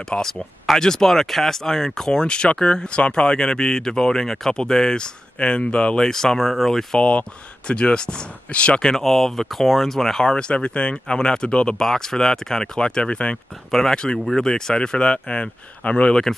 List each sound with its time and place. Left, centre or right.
0.1 s speech: left
0.7 s speech: centre; by 5.9 s left
5.9 s speech: centre
7.0 s speech: left
7.6 s speech: left
8.8 s speech: centre
10.3 s speech: left
11.8 s speech: centre; by 13.4 s left
13.7 s speech: centre
13.9 s speech: centre